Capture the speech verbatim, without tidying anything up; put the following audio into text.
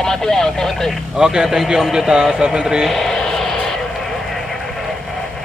Selamat siang, seven three. Oke, thank you Om Gita, seven three.